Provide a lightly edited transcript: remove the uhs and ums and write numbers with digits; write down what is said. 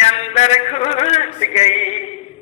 अंदर घुस गई।